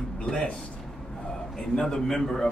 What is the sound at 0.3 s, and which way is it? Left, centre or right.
Speech, left.